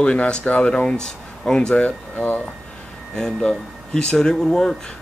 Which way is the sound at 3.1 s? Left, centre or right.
Centre.